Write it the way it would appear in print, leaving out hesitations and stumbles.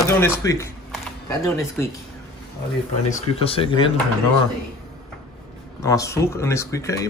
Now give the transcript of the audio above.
Cadê o Nesquik? Cadê o Nesquik? Olha aí, pai, Nesquik é o segredo, velho. Vai lá. Não, açúcar, o Nesquik é aí,